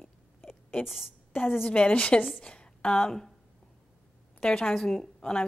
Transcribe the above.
It has its advantages. There are times when I was